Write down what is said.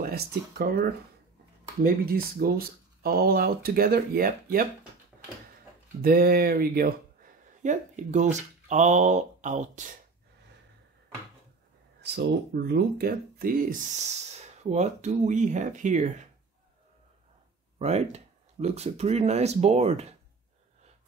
Plastic cover. Maybe this goes all out together. Yep. There we go. Yep, it goes all out. So look at this. What do we have here? Right? Looks a pretty nice board.